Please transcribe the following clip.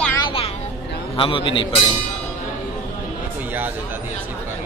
हम अभी नहीं पढ़े हैं। तो याद है दादी ऐसी।